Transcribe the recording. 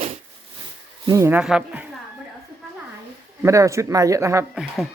นี่นะครับ ไม่ได้เอาชุดมาเยอะนะครับ